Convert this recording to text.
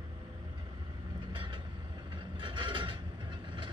(no speech)